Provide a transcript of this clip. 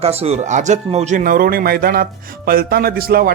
बकासूर आजच मौजे नरवणे मैदानात पलताना दिसला.